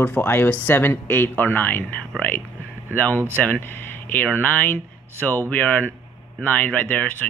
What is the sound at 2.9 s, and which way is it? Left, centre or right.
Speech, left.